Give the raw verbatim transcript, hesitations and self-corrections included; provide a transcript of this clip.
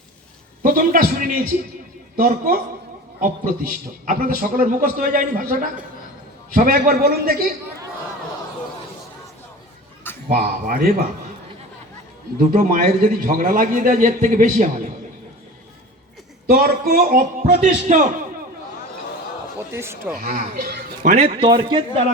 প্রথমটা শুনে নিয়েছি, তর্ক অপ্রতিষ্ঠ। আপনাদের সকলের মুখস্থ হয়ে যায়নি ভাষাটা? সবাই একবার বলুন দেখি। বাবা রে বাবা, দুটো মায়ের যদি ঝগড়া লাগিয়ে দেয় এর থেকে বেশি আমাদের। তর্ক অপ্রতিষ্ঠ। প্রতিষ্ঠ। হ্যাঁ, মানে তর্কের দ্বারা।